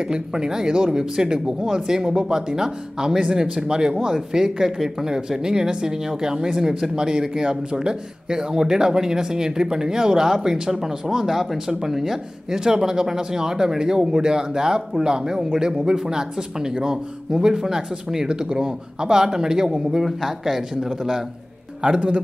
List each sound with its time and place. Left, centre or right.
0.0 s speech: right
20.1 s speech: centre
21.8 s a man's voice: right